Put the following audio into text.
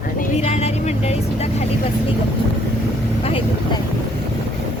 उभी राहणारी मंडळी सुद्धा खाली बसली गपचूप. पाय दुखताय.